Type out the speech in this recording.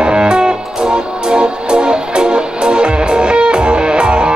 (no speech)